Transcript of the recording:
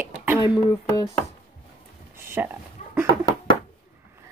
I'm Rufus. Shut up.